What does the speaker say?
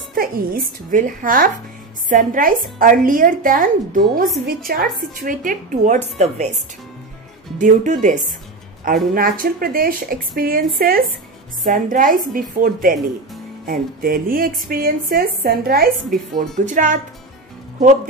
The east will have sunrise earlier than those which are situated towards the west. Due to this, Arunachal Pradesh experiences sunrise before Delhi and Delhi experiences sunrise before Gujarat. Hope